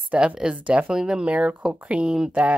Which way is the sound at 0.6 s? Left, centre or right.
Right.